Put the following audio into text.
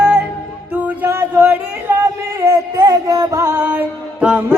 तुझ्या जोडीला मी येते ग बाय. थांब.